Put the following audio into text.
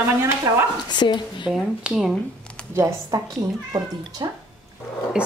Mañana trabajo. Sí. Vean quién ya está aquí, por dicha.